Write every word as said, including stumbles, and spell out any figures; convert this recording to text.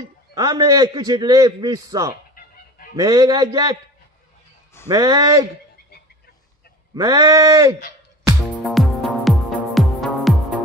Hát még egy kicsit lép vissza. Még egyet. Még. Még.